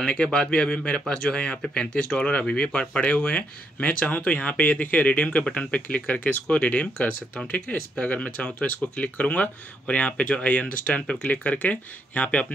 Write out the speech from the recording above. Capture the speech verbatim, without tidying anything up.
के बाद भी अभी मेरे पास जो है यहाँ पे पैंतीस डॉलर अभी भी पड़े हुए हैं। मैं चाहूँ तो यहाँ पे ये देखिए रिडीम के बटन पे क्लिक करके इसको रिडीम कर सकता हूँ, ठीक है। इस पर अगर मैं चाहूँ तो इसको क्लिक करूँगा और यहाँ पे जो I understand पे क्लिक करके यहाँ पे अपने।